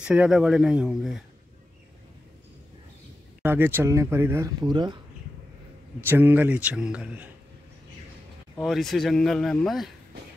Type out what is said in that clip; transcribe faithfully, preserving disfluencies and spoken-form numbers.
इससे ज़्यादा बड़े नहीं होंगे। आगे चलने पर इधर पूरा जंगल ही जंगल, और इसी जंगल में मैं।